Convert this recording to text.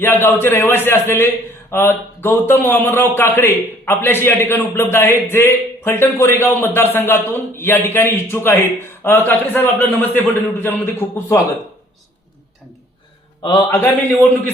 या गावचे रहिवासी असलेले गौतम वामनराव काकडे आपल्याशी या ठिकाणी उपलब्ध आहेत, जे फलटण कोरेगाव मतदारसंघातून या ठिकाणी इच्छुक आहेत. काकडे साहेब, आपलं नमस्ते फलटण युट्यूब चॅनलमध्ये खूप खूप स्वागत. Thank you. आगामी निवडणुकी.